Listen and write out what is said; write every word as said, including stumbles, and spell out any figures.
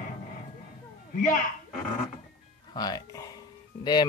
はい。で、